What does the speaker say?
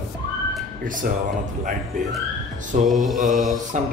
It's one of the light beer. So.